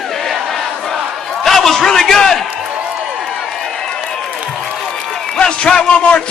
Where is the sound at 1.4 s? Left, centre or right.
Centre.